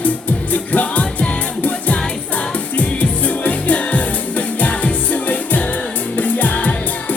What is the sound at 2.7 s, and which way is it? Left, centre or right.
Music, left.